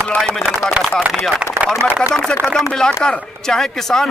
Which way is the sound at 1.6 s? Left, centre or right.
Right.